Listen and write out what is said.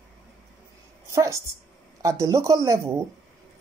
First, at the local level.